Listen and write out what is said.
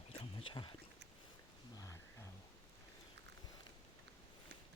ธรรมชาติ บ้านเรา